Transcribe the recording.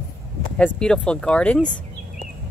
It has beautiful gardens.